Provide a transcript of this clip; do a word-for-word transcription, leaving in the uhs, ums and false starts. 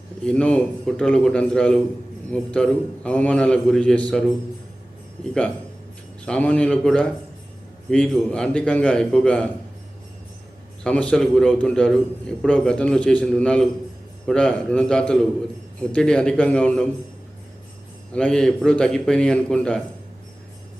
ఎన్నో కుట్రలు కుతంత్రాలు మోపుతారు, అవమానాలకు గురి చేస్తారు. ఇక సామాన్యులు కూడా వీరు ఆర్థికంగా ఎక్కువగా సమస్యలకు గురవుతుంటారు. ఎప్పుడో గతంలో చేసిన రుణాలు కూడా రుణదాతలు ఒత్తిడి అధికంగా ఉండడం, అలాగే ఎప్పుడో తగ్గిపోయినాయి అనుకుంటా.